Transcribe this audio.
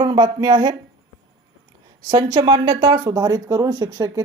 बातमी आहे. संच मान्यता सुधारित करून शिक्षक.